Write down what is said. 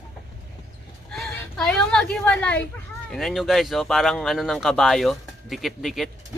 Ayaw maghiwalay. Tingnan nyo guys, oh, parang ano ng kabayo. Dikit-dikit.